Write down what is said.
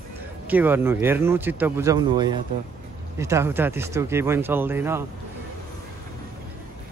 के गर्नु, हेर्नु, चित्त बुझाउनु हो। यहाँ त यताउता त्यस्तो केही पनि चल्दैन।